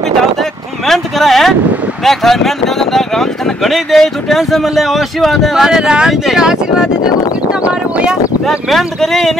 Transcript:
भी जाओ, देख, तू मेहनत करे है, देख, थारी मेहनत करे, देख, राम जी थने घणी दे, तू टेंशन मत ले, आशीर्वाद है, मारे राम जी रा आशीर्वाद है, देखो कितना मारे होया। देख, मेहनत करी